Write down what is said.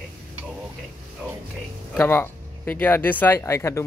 Okay. Come on. Pick it up this side. I cut.